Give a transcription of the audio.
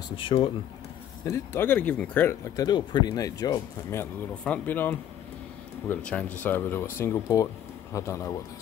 And short, and I got to give them credit, like they do a pretty neat job. They mount the little front bit on. We've got to change this over to a single port. I don't know what these